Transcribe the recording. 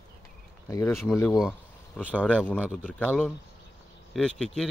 Να γυρίσουμε λίγο προς τα ωραία βουνά των Τρικάλων. Κυρίες και κύριοι,